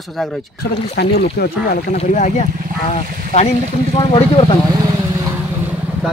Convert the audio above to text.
ସଜାଗ ରହିଛି। ସହିତ କିଛି ସ୍ଥାନୀୟ ଲୋକ ଅଛନ୍ତି, ଆଲୋଚନା କରିବା। ଆଜ୍ଞା, ପାଣି ଏମିତି କେମିତି କ'ଣ ବଢ଼ିଛି ବର୍ତ୍ତମାନ?